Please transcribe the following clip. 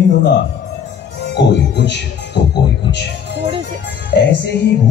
होना, कोई कुछ तो कोई कुछ। थोड़े से ऐसे ही।